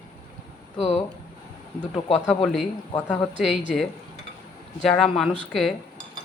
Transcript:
তো দুটো কথা বলি। কথা হচ্ছে এই যে, যারা মানুষকে